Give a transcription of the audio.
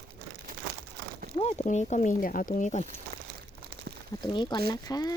โอ้ยตรงนี้ก็มีเดี๋ยวเอาตรงนี้ก่อน เอาตรงนี้ก่อนนะคะ